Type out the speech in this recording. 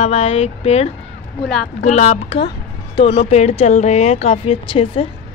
हुआ है एक पेड़ गुलाब का, दोनों पेड़ चल रहे हैं काफी अच्छे से।